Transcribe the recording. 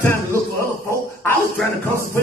Time to look for other folk. I was trying to concentrate.